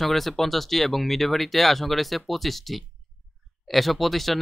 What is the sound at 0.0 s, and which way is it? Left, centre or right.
Speech, centre.